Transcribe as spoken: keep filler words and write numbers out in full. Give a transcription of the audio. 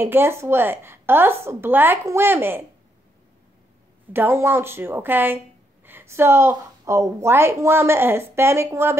And guess what? Us black women don't want you, okay? So a white woman, a Hispanic woman,